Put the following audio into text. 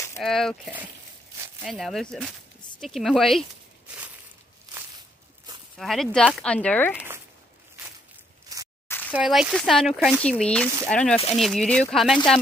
Okay. And now there's a stick in my way. So I had to duck under. So I like the sound of crunchy leaves. I don't know if any of you do. Comment down